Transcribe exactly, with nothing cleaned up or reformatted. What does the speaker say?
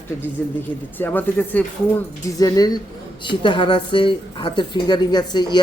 একটা ডিজাইন দেখিয়ে দিচ্ছি। আমাদের কাছে ফুল ডিজাইনের সীতাহার আছে, হাতের ফিঙ্গারিং আছে।